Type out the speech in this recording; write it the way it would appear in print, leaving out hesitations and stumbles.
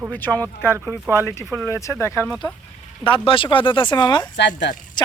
খুবই চমৎকার, খুবই কোয়ালিটিফুল রয়েছে দেখার মতো। দাঁত বয়সে কয় দাঁত আছে মামা? 4 দাঁত।